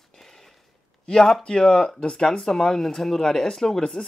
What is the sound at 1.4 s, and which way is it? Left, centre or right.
Speech, left.